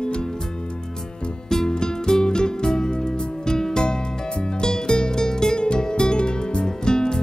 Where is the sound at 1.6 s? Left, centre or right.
Left.